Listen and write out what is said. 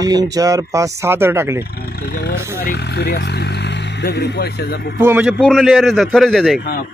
3, 4, 5, 6 तर टाकले. त्याच्यावर बारीक तुरी असते, दगडी कोळशाचा. म्हणजे पूर्ण लेअर थरच द्यायचा एक. हा.